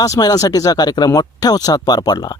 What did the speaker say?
खास महिलांसाठीचा कार्यक्रम मोठ्या उत्साहात पार पडला.